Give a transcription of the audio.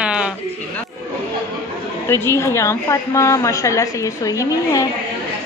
हाँ। तो जी हयाम फातिमा माशाल्लाह से ये सोई हुई है।